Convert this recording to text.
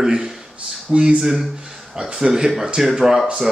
Really squeezing. I can feel it hit my teardrops.